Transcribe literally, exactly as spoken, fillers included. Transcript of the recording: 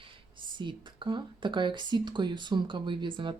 Сітка, така як сіткою сумка вив'язана.